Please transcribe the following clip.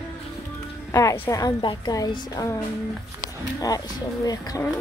Alright, so I'm back, guys. Alright, so we're currently